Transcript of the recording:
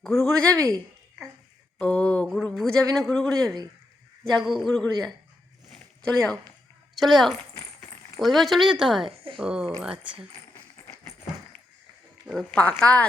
ঘুরু ঘুরু যাবি? ও ঘুরু ভু যাবি না ঘুরু ঘুরু যাবি? যা ঘুরু ঘুরু যা, চলে যাও, চলে যাও। ওইভাবে চলে যেতে হয়? ও আচ্ছা, পাকা।